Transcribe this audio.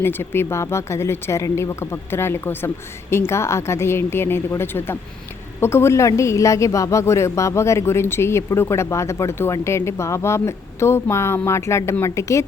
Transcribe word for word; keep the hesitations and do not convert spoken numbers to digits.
అని చెప్పి బాబా కదిలొచ్చారండి ఒక భక్తురాలి కోసం. ఇంకా ఆ కథ ఏంటి అనేది కూడా చూద్దాం. ఒక ఊర్లో అండి ఇలాగే బాబా గురి బాబా గారి గురించి ఎప్పుడూ కూడా బాధపడుతూ, అంటే అండి బాబాతో మా మాట్లాడడం మట్టుకే.